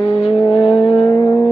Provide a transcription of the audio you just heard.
(no speech)